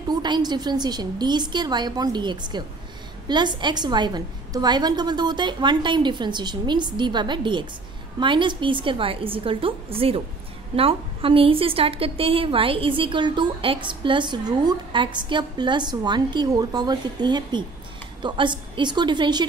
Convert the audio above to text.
Two times differentiation d square y upon d x square plus x y one, तो Y one का मतलब होता है one time differentiation means d y by d x minus p square y is equal to 0। Now हम यहीं से start करते हैं, y is equal to x plus root x के plus 1 की होल पावर कितनी है p, तो इसको डिफ्रेंशिएट।